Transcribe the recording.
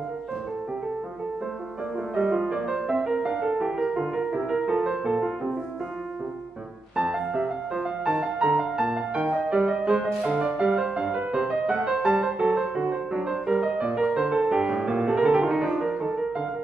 (no speech)